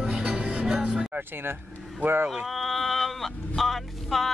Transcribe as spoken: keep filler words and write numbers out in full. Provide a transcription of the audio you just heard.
Martina, where are we? Um, on five.